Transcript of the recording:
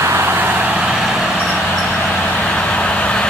(no speech)